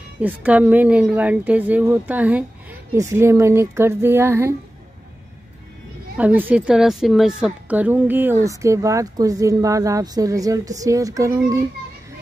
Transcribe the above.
इसका main advantage ये होता है, इसलिए मैंने कर दिया है। अब इसी तरह से मैं सब करूँगी और उसके बाद कुछ दिन बाद आपसे रिजल्ट शेयर करूँगी।